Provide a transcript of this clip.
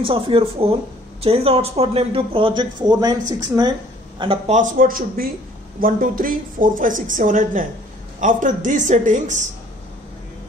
Of your phone, change the hotspot name to project 4969 and a password should be 123456789. After these settings,